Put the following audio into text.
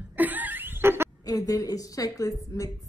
And then it's checklist mix.